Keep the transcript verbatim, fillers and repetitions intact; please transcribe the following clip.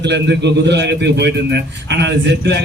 இருந்து கு- குதிரை வேகத்துக்கு போயிட்டு இருந்தேன். ஆனா அது ஜெட்.